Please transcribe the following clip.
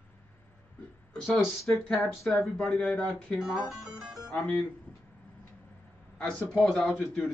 So stick tabs to everybody that came out. I mean, I suppose I'll just do the